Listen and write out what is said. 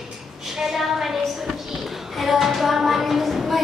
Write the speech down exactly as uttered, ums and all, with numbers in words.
Hello, my name is Phương Chi. Hello everyone, my name is Mai.